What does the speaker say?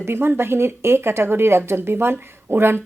বিমান বাহিনীর এ ক্যাটাগরির একজন বিমান উড়ান।